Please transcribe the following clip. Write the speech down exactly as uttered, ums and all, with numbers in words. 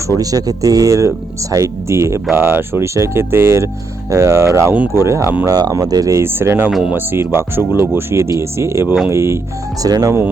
সরিষা ক্ষেতের সাইড দিয়ে বা সরিষা ক্ষেতের রাউন্ড করে আমরা আমাদের এই সেরেনা মৌমাছির বাক্সগুলো বসিয়ে দিয়েছি এবং এই সেরেনা।